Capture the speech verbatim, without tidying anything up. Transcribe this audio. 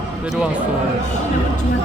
내려왔어.